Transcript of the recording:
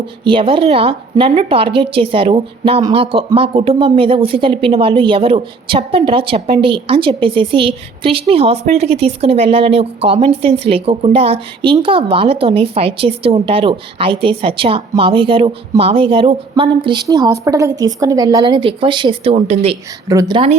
ఎవర్రా నన్ను టార్గెట్ చేశారు, మా కుటుంబం మీద ఉసిగలిపిన వాళ్ళు ఎవరు చెప్పండిరా చెప్పండి అని చెప్పేసేసి కృష్ణి హాస్పిటల్కి తీసుకుని వెళ్ళాలని ఒక కామన్ సెన్స్ లేకోకుండా ఇంకా వాళ్ళతోనే ఫైట్ చేస్తూ ఉంటారు. అయితే సత్య మావయ్య గారు మావయ్య గారు మనం కృష్ణి హాస్పిటల్కి తీసుకుని వెళ్ళాలని రిక్వెస్ట్ చేస్తూ ఉంటుంది. రుద్రాని.